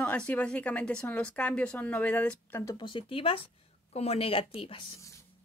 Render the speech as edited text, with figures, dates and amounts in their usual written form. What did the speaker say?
Así básicamente son los cambios, son novedades tanto positivas como negativas.